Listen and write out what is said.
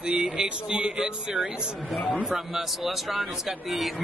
The HD Edge series from Celestron. It's got the